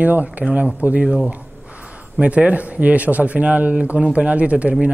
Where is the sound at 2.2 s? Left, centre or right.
Right.